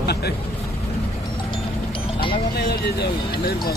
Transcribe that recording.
అలాగన్నా ఏదో చేసేవాళ్ళు.